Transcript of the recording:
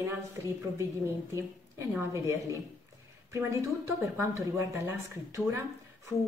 In altri provvedimenti e andiamo a vederli. Prima di tutto, per quanto riguarda la scrittura, fu